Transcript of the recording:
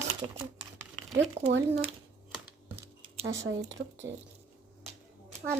Прикольно. А що, інструкція? Ладно.